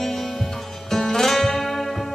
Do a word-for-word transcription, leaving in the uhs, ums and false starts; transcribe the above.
(no speech)